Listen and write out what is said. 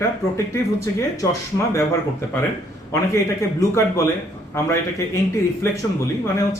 Protective হচ্ছে গিয়ে চশমা ব্যবহার করতে পারেন। অনেকে এটাকে ব্লু কাট বলে, আমরা এটাকে এন্টি রিফ্লেকশন বলি। মানে হচ্ছে